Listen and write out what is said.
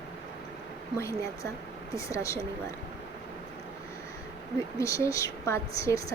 महिन्याचा तिसरा शनिवार. विशेष 5 सेर.